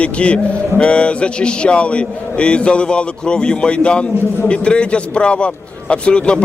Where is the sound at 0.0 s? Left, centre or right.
Left.